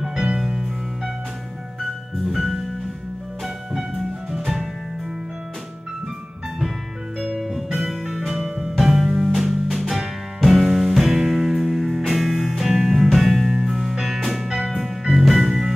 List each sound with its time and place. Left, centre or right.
0.0 s music: centre
1.8 s music: centre
7.2 s music: centre
8.5 s music: right